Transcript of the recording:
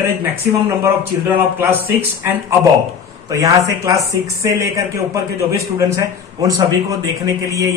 Maximum number of children of class 6 and above. तो यहां से क्लास 6 से लेकर के ऊपर के जो भी स्टूडेंट्स हैं उन सभी को देखने के लिए।